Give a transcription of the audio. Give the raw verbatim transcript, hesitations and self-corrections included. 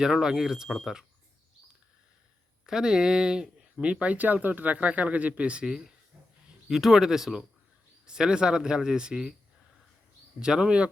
జనంలో అంగీకరించబడతారు. కానీ మీ పైత్యాలతో రకరకాలుగా చెప్పేసి ఇటువంటి దశలో శల్య సారథ్యాలు చేసి జనం యొక్క.